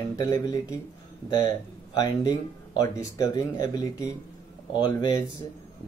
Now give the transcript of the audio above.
Mental ability, the finding or discovering ability, always.